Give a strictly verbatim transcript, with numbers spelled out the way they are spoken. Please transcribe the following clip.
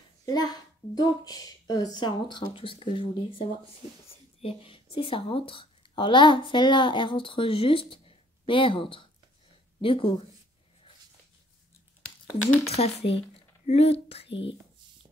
Là, donc, euh, ça rentre, hein, tout ce que je voulais savoir, si, si ça rentre. Alors là, celle-là, elle rentre juste, mais elle rentre. Du coup, vous tracez le trait.